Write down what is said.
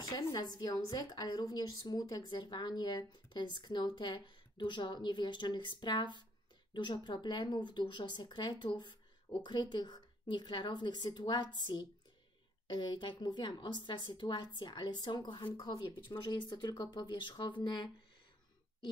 Na związek, ale również smutek, zerwanie, tęsknotę, dużo niewyjaśnionych spraw, dużo problemów, dużo sekretów, ukrytych, nieklarownych sytuacji. Tak jak mówiłam, ostra sytuacja, ale są kochankowie. Być może jest to tylko powierzchowne.